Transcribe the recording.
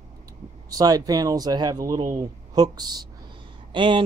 Side panels that have the little hooks. And